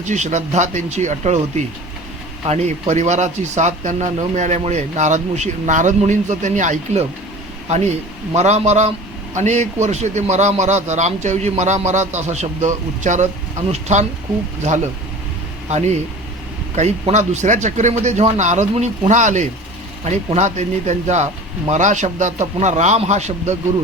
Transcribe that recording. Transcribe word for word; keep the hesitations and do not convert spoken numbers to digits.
श्रद्धा त्यांची अटळ होती आणि परिवाराची साथ त्यांना न मिळाल्यामुळे नारद मुशी नारद मुनींचं त्यांनी ऐकलं आणि मरा मरा अनेक वर्षे ते मरा मराच, रामच्याऐवजी मरा मराच असा शब्द उच्चारत अनुष्ठान खूप झालं. आणि काही पुन्हा दुसऱ्या चक्रेमध्ये जेव्हा नारदमुनी पुन्हा आले आणि पुन्हा त्यांनी त्यांचा मरा शब्दाचा पुन्हा राम हा शब्द करून.